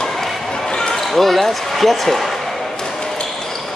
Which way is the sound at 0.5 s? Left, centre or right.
Left.